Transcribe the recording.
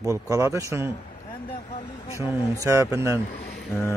Bo'lib qoladi. Shuning sababidan.